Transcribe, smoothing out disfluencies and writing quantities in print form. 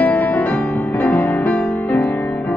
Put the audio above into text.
(no speech)